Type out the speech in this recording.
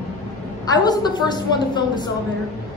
I wasn't the first one to film this elevator.